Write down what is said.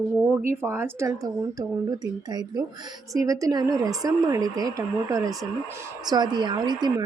ಹೋಗಿ ಫಾಸ್ಟಲ್ಲಿ ತೊಗೊಂಡು ತೊಗೊಂಡು ತಿಂತಾಯಿದ್ಲು. ಸೊ ಇವತ್ತು ನಾನು ರಸಮ್ ಮಾಡಿದ್ದೆ, ಟೊಮೊಟೊ ರಸಮ್. ಸೊ ಅದು ಯಾವ ರೀತಿ.